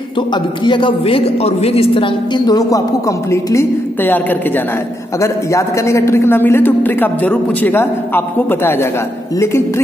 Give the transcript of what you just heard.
तो अभिक्रिया का वेग और वेग स्थिरांक, इन दोनों को आपको कंप्लीटली तैयार करके जाना है। अगर याद करने का ट्रिक ना मिले तो ट्रिक आप जरूर पूछिएगा, आपको बताया जाएगा, लेकिन ट्रिक।